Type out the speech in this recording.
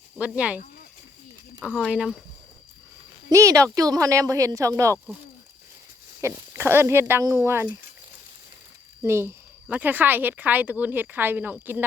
เบิดใหญ่ เอาหอยนำ นี่ดอกจูมเฮาแนมบ่เห็นสองดอก เห็ดเขาเอิ้นเห็ดดังงัวนี่ นี่ มันคล้ายๆเห็ดไข่ ตระกูลเห็ดไข่พี่น้อง กินได้